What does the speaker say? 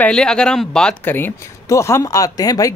पहले अगर हम बात करें तो हम आते हैं भाई।